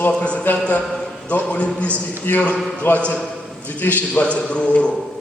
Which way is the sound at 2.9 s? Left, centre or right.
Left.